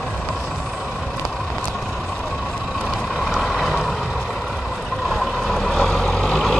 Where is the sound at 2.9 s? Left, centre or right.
Centre.